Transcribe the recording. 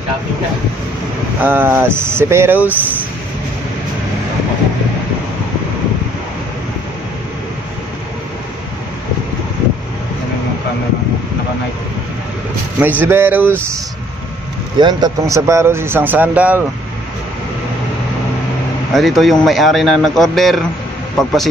Shopping na. Seperos. Ano yung camera mo? Naka-night. May Seperos. Yan, tatlong sapatos, isang sandal. Dito yung may-ari na nag-order. Pagpasi.